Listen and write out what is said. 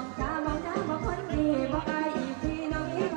จ้าบอกจ้าบอกคนดีบอกอายอีกทีน้องนี้